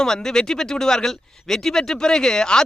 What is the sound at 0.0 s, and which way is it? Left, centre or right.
Speech, centre.